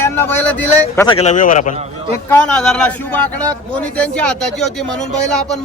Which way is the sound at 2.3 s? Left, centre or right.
Centre.